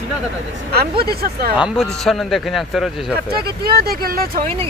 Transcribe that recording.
안 부딪혔어요. 안 부딪혔는데 그냥 쓰러지셨어요. 갑자기 뛰어들길래 저희는.